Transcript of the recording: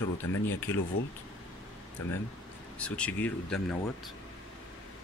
و8 كيلو فولت. تمام. switch gear قدامنا اهوت.